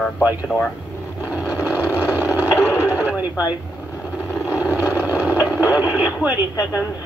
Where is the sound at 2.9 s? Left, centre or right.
Right.